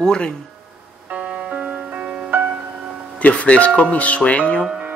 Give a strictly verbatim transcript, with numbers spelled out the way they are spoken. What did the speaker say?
Ocurren. Te ofrezco mi sueño.